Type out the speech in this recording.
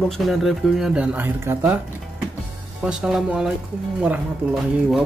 Unboxing dan reviewnya, dan akhir kata, wassalamualaikum warahmatullahi wabarakatuh.